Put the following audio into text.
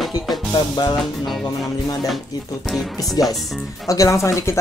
Memiliki ketebalan 0,65 dan itu tipis guys. Oke, langsung aja kita